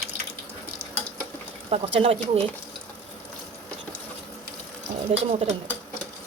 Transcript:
അപ്പോൾ കുറച്ചെണ്ണ വറ്റി പോവേ, ഏകദേശം മൂത്തിട്ടുണ്ട്.